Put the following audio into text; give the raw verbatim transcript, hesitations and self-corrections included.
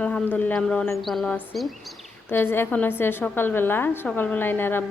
আলহামদুলিল্লাহ আমরা অনেক ভালো আছি। তো এখন হচ্ছে সকালবেলা, সকালবেলা এনারা।